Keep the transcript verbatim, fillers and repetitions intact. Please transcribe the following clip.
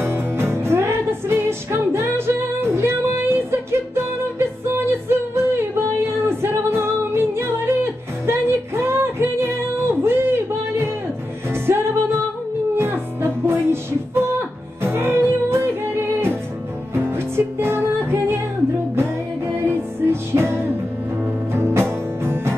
Это слишком даже для моих закидонов бессонницы выбоин. Все равно меня болит, да никак не выболит. Все равно у меня с тобой ничего не выгорит. У тебя на окне другая горит свеча.